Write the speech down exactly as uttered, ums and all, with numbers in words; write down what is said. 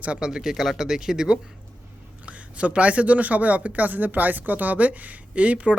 আপনাদেরকে এই কালারটা দেখিয়ে দিব। সো প্রাইসের জন্য সবাই অপেক্ষা আছেন যে প্রাইস কত হবে এই প্রোডাক্ট।